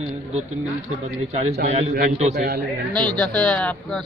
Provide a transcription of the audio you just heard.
2-3 दिन से बंद है, 40-42 घंटों से। नहीं, जैसे आपका।